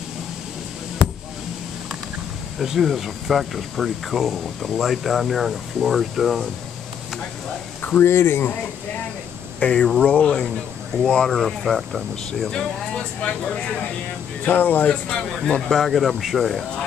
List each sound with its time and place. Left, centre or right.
2.6 s speech: centre
8.0 s speech: left
9.6 s speech: centre
12.4 s speech: centre
14.4 s speech: left
14.9 s speech: centre
15.7 s speech: centre